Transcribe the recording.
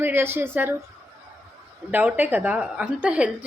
Videos చేశారు? డౌటే కదా. అంత హెల్త్.